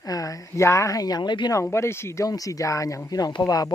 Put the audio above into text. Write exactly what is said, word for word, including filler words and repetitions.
อ่ายาให้หยังเลยพี่น้องบ่ได้ฉีดยงฉีดยาหยังพี่น้องเพราะว่า